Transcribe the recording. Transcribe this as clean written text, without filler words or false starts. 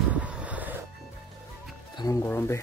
Tamam gorom be.